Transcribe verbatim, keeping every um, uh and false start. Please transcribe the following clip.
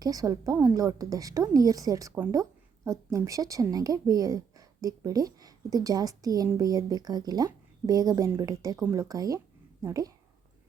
ಸ್ವಲ್ಪ ಒಂದು ಲೋಟದಷ್ಟು ನೀರು ಸೇರಿಸ್ಕೊಂಡು ಹತ್ತು ನಿಮಿಷ ಚೆನ್ನಾಗಿ ಬೇಯೋದಕ್ಕೆ ಬಿಡಿ. ಇದು ಜಾಸ್ತಿ ಏನು ಬೇಯೋದು ಬೇಕಾಗಿಲ್ಲ, ಬೇಗ ಬೆಂದುಬಿಡುತ್ತೆ ಕುಂಬಳಕಾಯಿ ನೋಡಿ.